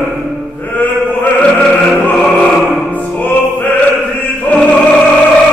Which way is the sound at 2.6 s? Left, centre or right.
Centre.